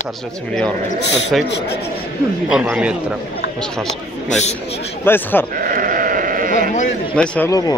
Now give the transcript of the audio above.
خرجت 48 2400 درهم باش خرج. الله يسخر، الله يسخر، الله يسهل الأمور.